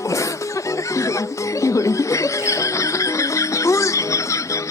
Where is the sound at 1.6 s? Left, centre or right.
Left.